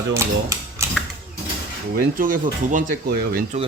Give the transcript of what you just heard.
가져온 거. 왼쪽에서 두 번째 거예요. 왼쪽에서.